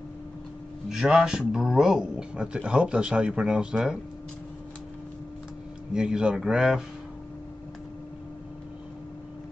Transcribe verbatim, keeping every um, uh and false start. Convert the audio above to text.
Josh Breaux. I, th- I hope that's how you pronounce that. Yankees autograph.